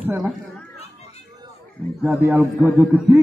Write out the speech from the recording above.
Menjadi algojo ketiga.